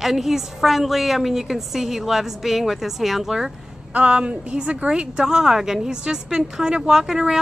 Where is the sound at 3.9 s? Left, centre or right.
Right.